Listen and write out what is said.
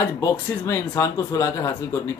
आज बॉक्सेस में इंसान को सुलाकर हासिल करने की।